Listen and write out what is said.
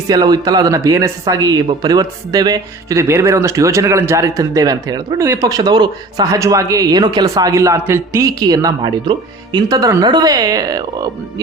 ಎಲ್ಲವೂ ಇತ್ತಲ್ಲ, ಅದನ್ನು BNSS ಆಗಿ ಪರಿವರ್ತಿಸಿದ್ದೇವೆ, ಜೊತೆ ಬೇರೆ ಬೇರೆ ಒಂದಷ್ಟು ಯೋಜನೆಗಳನ್ನು ಜಾರಿಗೆ ತಂದಿದ್ದೇವೆ ಅಂತ ಹೇಳಿದ್ರು. ನೀವು ವಿಪಕ್ಷದವರು ಸಹಜವಾಗಿ ಏನೂ ಕೆಲಸ ಆಗಿಲ್ಲ ಅಂತ ಹೇಳಿ ಟೀಕೆಯನ್ನು ಮಾಡಿದರು. ಇಂಥದ್ರ ನಡುವೆ.